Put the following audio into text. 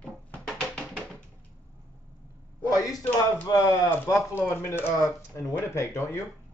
Well, you still have Buffalo and Winnipeg, don't you?